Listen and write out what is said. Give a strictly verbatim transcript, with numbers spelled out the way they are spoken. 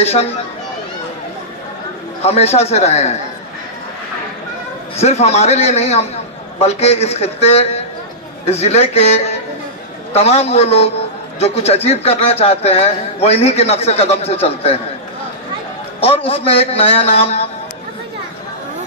हमेशा से रहे हैं, सिर्फ हमारे लिए नहीं, हम बल्कि इस खित्ते, इस ज़िले के तमाम वो लोग जो कुछ अचीव करना चाहते हैं वो इन्हीं के नक्शे कदम से चलते हैं। और उसमें एक नया नाम।